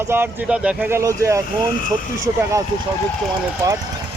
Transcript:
বাজার যেটা দেখা গেল যে এখন 3600 টাকা আছে সর্বোচ্চ মানের পাট।